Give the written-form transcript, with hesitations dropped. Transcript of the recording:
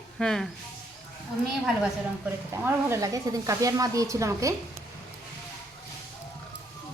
হ্যাঁ। ওর মেয়ে ভালোবাসে রং করে খেতে, আমারও ভালো লাগে। সেদিন কাপিয়ার মা দিয়েছিল আমাকে।